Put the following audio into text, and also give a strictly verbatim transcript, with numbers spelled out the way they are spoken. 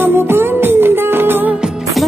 Mukunda.